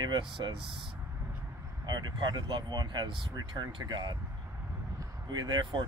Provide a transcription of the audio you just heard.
Davis, as our departed loved one has returned to God. We therefore